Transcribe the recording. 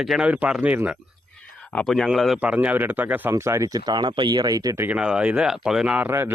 ഒക്കെയാണ് അവർ പറഞ്ഞിരുന്നത്. അപ്പോൾ ഞങ്ങളത് പറഞ്ഞ് അവരുടെ അടുത്തൊക്കെ സംസാരിച്ചിട്ടാണ് ഇപ്പോൾ ഈ റേറ്റ് ഇട്ടിരിക്കുന്നത്. അതായത് 16.5.